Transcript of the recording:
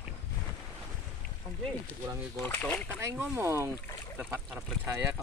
Anjing, cek urang ge gosong kan aing ngomong. Tepat cara percaya.